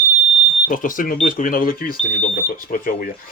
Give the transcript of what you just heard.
Просто сильно близько він на великій відстані добре спрацьовує.